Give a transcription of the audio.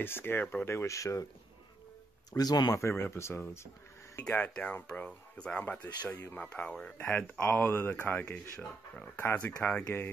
Scared, bro. They were shook. This is one of my favorite episodes. He got down, bro. He was like, I'm about to show you my power. Had all of the Kage shook, bro. Kazekage,